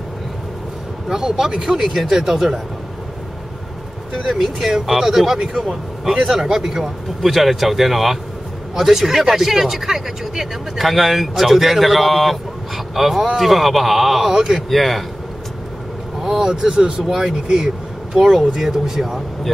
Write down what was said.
然后 barbecue 那天再到这儿来吧，对不对？明天不到这儿 barbecue 吗？明天上哪儿 barbecue 啊？不在酒店了啊？啊，在酒店 barbecue 现在去看一看酒店能不能。看看酒店这个地方好不好？啊，OK。 Yeah。哦，这是 why 你可以 borrow 这些东西啊。